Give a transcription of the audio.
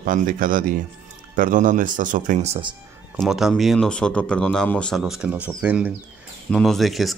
Pan de cada día. Perdona nuestras ofensas, como también nosotros perdonamos a los que nos ofenden. No nos dejes